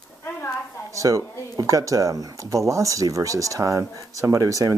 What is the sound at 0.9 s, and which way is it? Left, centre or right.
Speech, right.